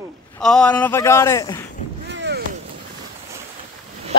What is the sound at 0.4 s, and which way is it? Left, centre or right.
A man's voice, centre.